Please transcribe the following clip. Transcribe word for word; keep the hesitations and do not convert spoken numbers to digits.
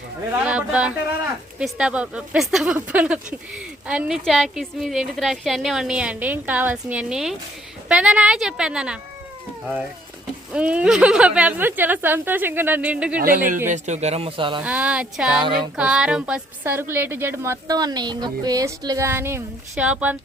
అబ్బా, పిస్తా పప్పు, పిస్తా పప్పు అన్ని, చా కిస్మిస్, ఎండు ద్రాక్ష అన్నీ ఉన్నాయండి. కావాల్సినవి అన్నీ. పెద్దనా, హాయ్ చెప్పాను. హాయ్. మా పెద్ద చాలా సంతోషంగా ఉన్నారు నిండు గుండెలకి. పేస్ట్, గరం మసాలా. ఆ, చాలా కారం, పసుపు, సరుకులు ఎటు జెడ్ మొత్తం ఉన్నాయి. ఇంకా పేస్ట్లు కానీ షాప్ అంతా.